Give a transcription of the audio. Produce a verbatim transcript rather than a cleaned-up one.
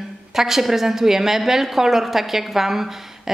Tak się prezentuje mebel, kolor tak jak Wam